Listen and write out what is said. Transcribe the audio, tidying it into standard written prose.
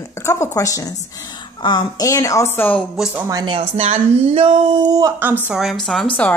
A couple questions. And also what's on my nails. Now, I know, I'm sorry.